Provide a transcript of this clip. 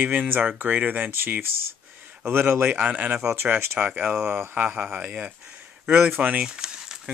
Ravens are greater than Chiefs. A little late on NFL trash talk, LOL. Ha ha ha, yeah. Really funny.